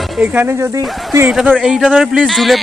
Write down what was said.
এখানে যদি তুই এইটা ধর, এইটা ধরে প্লিজ ঝুলে।